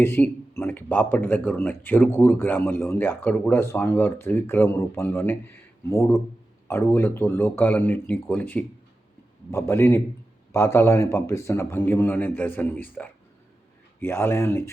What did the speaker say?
మనకి బాపట్ల దగ్గర ఉన్న చెరుకూరు గ్రామంలో ఉంది. అక్కడ కూడా స్వామివారు త్రివిక్రమ రూపంలోనే 3 అడుగులతో లోకాలన్నింటినీ కొలిచి బలిని పాతాళాన్ని పంపిస్తున్న భంగిమలోనే దర్శనమిస్తారు. ఈ ఆలయాన్ని.